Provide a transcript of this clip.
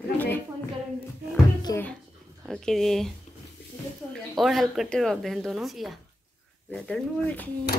Okay, okay दी। और help करते रहो आप बहन दोनों। We are done working.